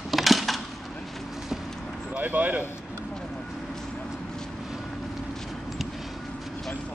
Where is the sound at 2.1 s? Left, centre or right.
Right.